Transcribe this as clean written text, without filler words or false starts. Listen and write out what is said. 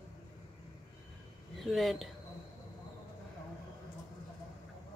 Red.